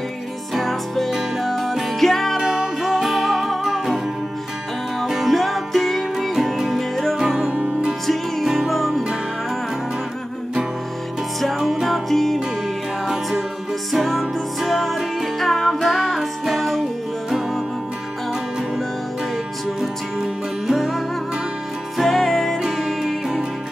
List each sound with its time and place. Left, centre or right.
0.6 s music: centre
2.4 s music: centre
5.0 s music: centre
5.3 s music: centre
7.2 s music: centre
7.4 s music: right
8.5 s music: centre
11.5 s music: centre
13.0 s music: centre
19.8 s music: centre
20.7 s music: centre